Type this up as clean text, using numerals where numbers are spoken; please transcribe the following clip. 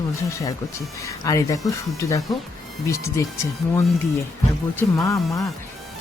তোমাদের সঙ্গে শেয়ার করছি। আর এই দেখো সূর্য, দেখো বৃষ্টি দেখছে মন দিয়ে, আর বলছে মা মা।